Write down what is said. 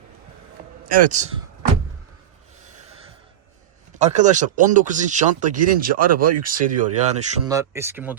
Evet. Arkadaşlar, 19 inç jantla gelince araba yükseliyor. Yani şunlar eski model.